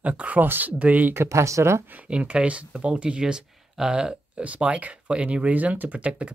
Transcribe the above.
across the capacitor in case the voltages spike for any reason, to protect the